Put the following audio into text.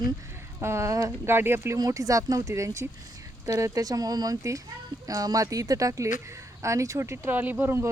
गाडी आपली मोठी जात नव्हती त्यांची, तर त्याच्यामुळं मग ती माती इथं टाकली आणि छोटी ट्रॉली भरून.